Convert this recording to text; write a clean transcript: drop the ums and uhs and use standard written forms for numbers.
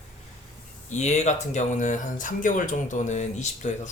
얘 같은 경우는 한 3개월 정도는 20도에서.